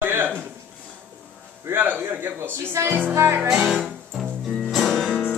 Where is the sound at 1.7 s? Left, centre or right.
Right.